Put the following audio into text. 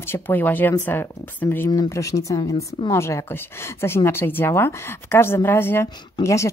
W ciepłej łazience z tym zimnym prysznicem, więc może jakoś coś inaczej działa. W każdym razie ja się